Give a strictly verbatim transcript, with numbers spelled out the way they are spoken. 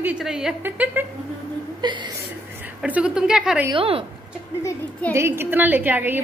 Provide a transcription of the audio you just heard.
खींच रही है। और सुकू तुम क्या खा रही हो? देखिए कितना लेके आ गई है।